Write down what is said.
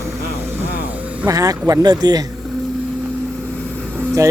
มาหากวนเด้อตี ใจ